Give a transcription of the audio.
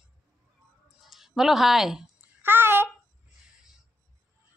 बोलो हाय। हाय।